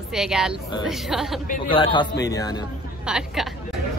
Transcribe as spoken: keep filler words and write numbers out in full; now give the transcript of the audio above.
Geldi size şu an. O kadar kasmayın yani. Harika.